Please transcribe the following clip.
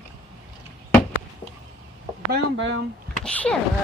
Boom, boom. Shut up.